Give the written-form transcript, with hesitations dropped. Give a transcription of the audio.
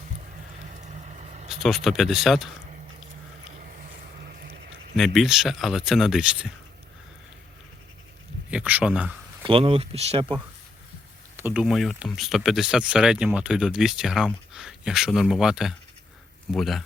100-150, не більше, але це на дичці. Якщо на клонових підщепах, то думаю, там 150 в середньому, а то й до 200 грам, якщо нормувати, буде.